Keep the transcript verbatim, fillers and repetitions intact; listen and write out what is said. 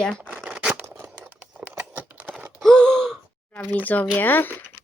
Dobra, widzowie.